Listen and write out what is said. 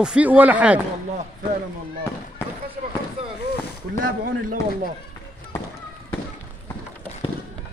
توفيق ولا حاجة. والله فعلا والله كلها بعون الله والله.